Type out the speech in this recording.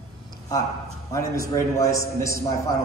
Hi, my name is Braden Weiss, and this is my final